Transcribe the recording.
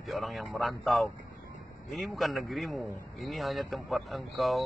Orang yang merantau. Ini bukan negerimu, ini hanya tempat engkau.